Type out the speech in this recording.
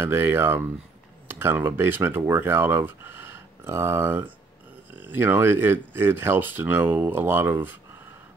A kind of a basement to work out of. It helps to know a lot of